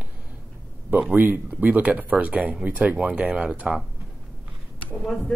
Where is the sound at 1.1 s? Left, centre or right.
Right; by 3.8 s centre.